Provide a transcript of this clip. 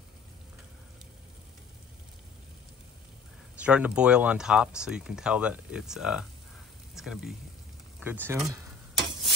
Starting to boil on top, so you can tell that it's gonna be good soon.